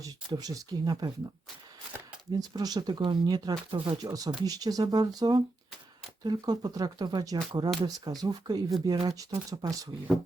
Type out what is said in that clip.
Do wszystkich na pewno. Więc proszę tego nie traktować osobiście za bardzo, tylko potraktować jako radę, wskazówkę i wybierać to, co pasuje.